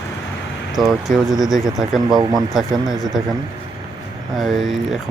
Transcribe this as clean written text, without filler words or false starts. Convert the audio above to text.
তো কেউ যদি দেখে থাকেন বা ওমান থাকেন, এই যে দেখেন, এই এখন।